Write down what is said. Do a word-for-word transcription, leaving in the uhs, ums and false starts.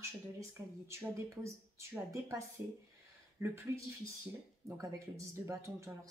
De l'escalier. Tu as déposé, tu as dépassé le plus difficile, donc avec le dix de bâton, alors.